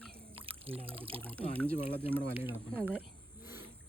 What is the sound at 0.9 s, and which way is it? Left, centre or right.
Speech, centre.